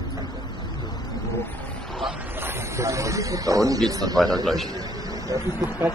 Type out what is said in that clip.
Da unten geht's dann weiter gleich.